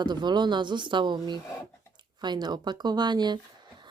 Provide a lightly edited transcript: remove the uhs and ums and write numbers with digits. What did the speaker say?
Zadowolona, zostało mi fajne opakowanie.